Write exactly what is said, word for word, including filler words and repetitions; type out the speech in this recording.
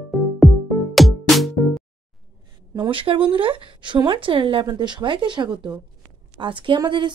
নমস্কার বন্ধুরা, সোমার চ্যানেলে আপনাদের সবাইকে স্বাগত। আজকে আমাদের।